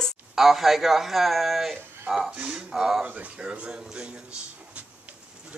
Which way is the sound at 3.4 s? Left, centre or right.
Centre.